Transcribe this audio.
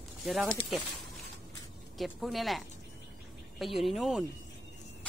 เดี๋ยวเราก็จะเก็บพวกนี้แหละ ไปอยู่ในนู่น